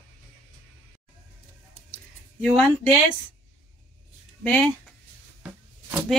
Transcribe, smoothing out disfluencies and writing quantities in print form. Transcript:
You want this? Be? Be?